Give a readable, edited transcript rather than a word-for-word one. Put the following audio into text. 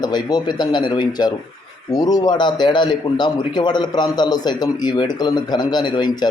వైభవోపేతంగా నిర్వహించారు. ఊరువాడా తేడా లేకుండా మురికివాడల ప్రాంతాల్లో సైతం ఈ వేడుకలను ఘనంగా నిర్వహించారు.